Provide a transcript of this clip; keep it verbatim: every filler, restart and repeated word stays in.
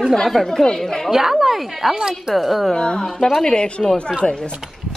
You know my favorite color. Yeah, I like I like the uh. But I need an extra large to taste.